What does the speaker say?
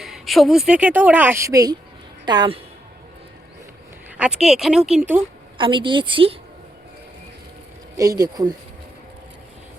সবুজ দেখে তো ওরা আসবেই। তা আজকে এখানেও কিন্তু আমি দিয়েছি, এই দেখুন।